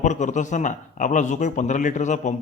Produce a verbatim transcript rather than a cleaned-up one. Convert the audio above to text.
वापर करत असताना आपला जो काही पंधरा लिटरचा पंप.